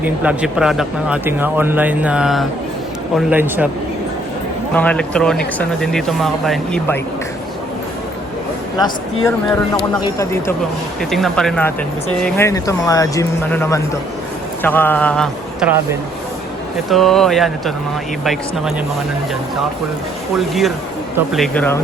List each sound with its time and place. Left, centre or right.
0.0 s speech: centre
4.7 s speech: centre
9.2 s speech: centre
20.3 s speech: centre